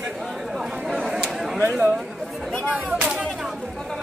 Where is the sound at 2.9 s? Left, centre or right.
Centre.